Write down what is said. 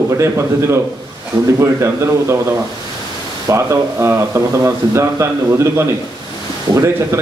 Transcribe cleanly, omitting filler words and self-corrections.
ఒకటే పద్ధతిలో ఉండిపోయి అందరూ తమ తమ పాత తమ తమ సిద్ధాంతాన్ని వదులుకొని ఒకటే ఛత్ర.